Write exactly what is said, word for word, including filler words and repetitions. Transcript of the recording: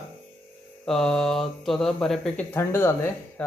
तो आता बऱ्यापैकी थंड झालं आहे.